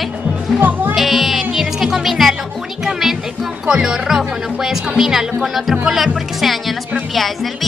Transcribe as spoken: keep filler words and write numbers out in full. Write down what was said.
Eh, tienes que combinarlo únicamente con color rojo, no puedes combinarlo con otro color porque se dañan las propiedades del vidrio.